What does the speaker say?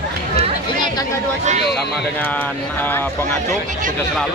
Sama dengan pengacuk, sukses selalu.